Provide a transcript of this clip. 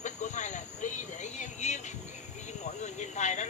Đích của thầy là đi để gieo duyên. Mọi người nhìn thầy đó.